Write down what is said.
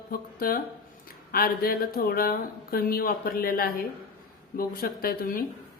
फक्त अर्ध्याला थोडा कमी वापरलेला आहे, बघू शकताय तुम्ही.